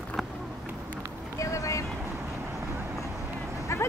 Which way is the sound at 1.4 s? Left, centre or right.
Left.